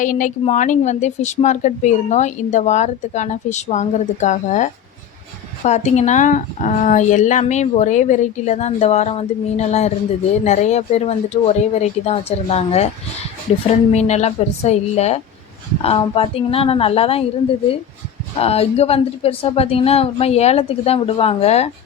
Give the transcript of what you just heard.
இன்றைக்கி மார்னிங் வந்து fish market போயிருந்தோம். இந்த வாரத்துக்கான ஃபிஷ் வாங்குறதுக்காக. பார்த்திங்கன்னா எல்லாமே ஒரே வெரைட்டியில் தான் இந்த வாரம் வந்து மீனெல்லாம் இருந்தது. நிறைய பேர் வந்துட்டு ஒரே வெரைட்டி தான் வச்சுருந்தாங்க. டிஃப்ரெண்ட் மீனெல்லாம் பெருசாக இல்லை. பார்த்திங்கன்னா ஆனால் நல்லா தான் இருந்தது. இங்கே வந்துட்டு பெருசாக பார்த்திங்கன்னா ஒரு மாதிரி ஏலத்துக்கு தான் விடுவாங்க.